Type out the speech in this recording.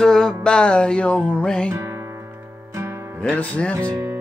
By your rain, and it's empty.